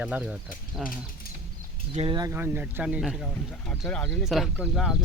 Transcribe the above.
ಎಲ್ಲರೂ ಹೇಳ್ತಾರೆ. ಹಾಂ ಹಾಂ. ಜಿಲ್ಲಾಗ ನಡ್ತಾನೆ ಐತ್ರಿ ಅವ್ರದ್ದು. ಅದನ್ನ ಕೇಳ್ಕೊಂಡು ಅದು.